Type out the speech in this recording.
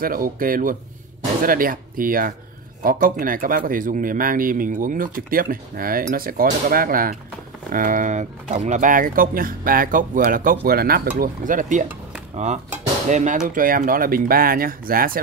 Rất là ok luôn. Đấy, rất là đẹp. Thì có cốc như này các bác có thể dùng để mang đi mình uống nước trực tiếp này. Đấy, nó sẽ có cho các bác là tổng là ba cái cốc nhá, ba cái cốc, vừa là cốc vừa là nắp được luôn, rất là tiện. Đó, lên mã giúp cho em đó là bình 3 nhá, giá sẽ.